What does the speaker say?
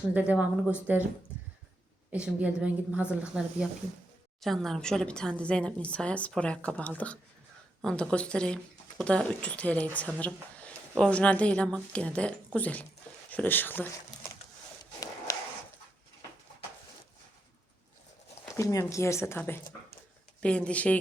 Şimdi de devamını gösteririm. Eşim geldi, ben gidip hazırlıkları bir yapayım. Canlarım şöyle bir tane de Zeynep Nisa'ya spor ayakkabı aldık. Onu da göstereyim. Bu da 300 TL'ydi sanırım. Orijinal değil ama gene de güzel. Şöyle ışıklı. Bilmiyorum giyerse tabi. Beğendiği şeyi.